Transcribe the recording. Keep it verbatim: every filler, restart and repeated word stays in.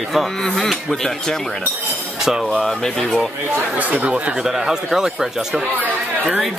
Phone mm-hmm. with that camera in it. So uh, maybe we'll maybe we'll figure that out. How's the garlic bread, Jesco? Very